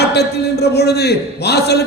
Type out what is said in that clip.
ஆட்டத்தில் நின்ற பொழுது வாசலுக்கு.